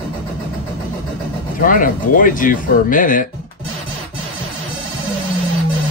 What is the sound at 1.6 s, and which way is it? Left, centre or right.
Speech, left.